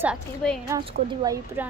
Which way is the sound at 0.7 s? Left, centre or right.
Right.